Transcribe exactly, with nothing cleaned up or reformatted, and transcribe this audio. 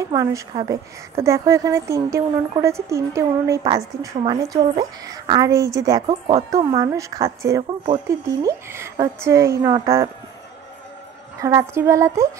মানুষ খাবে। তো দেখো এখানে তিনটে উনুন করেছে, তিনটে উনুন এই পাঁচ দিন সমানে চলবে। আর এই যে দেখো কত মানুষ খাচ্ছে, এরকম প্রতিদিনই হচ্ছে এই নটা রাত্রিবেলাতে।